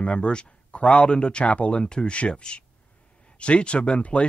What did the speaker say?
Members crowd into chapel in two shifts. Seats have been placed.